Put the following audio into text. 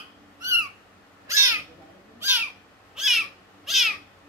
(no speech)